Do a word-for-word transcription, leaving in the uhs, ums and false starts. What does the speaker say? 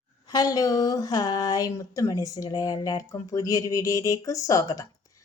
Hello, hi മുത്തുമണീസുകളെ, എല്ലാവർക്കും പുതിയൊരു വീഡിയോയിലേക്ക് സ്വാഗതം.